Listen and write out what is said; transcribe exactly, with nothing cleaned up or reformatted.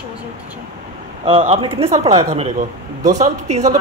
Social teacher. आपने कितने साल पढ़ाया था मेरे को? दो साल कि तीन साल तो।